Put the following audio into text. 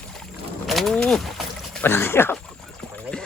โอ้ ไปไหนครับ ไปไหน